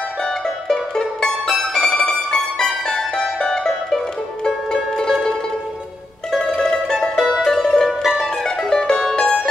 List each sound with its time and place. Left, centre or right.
0.2 s mandolin: centre
4.6 s music: centre
6.3 s mandolin: centre
7.2 s music: centre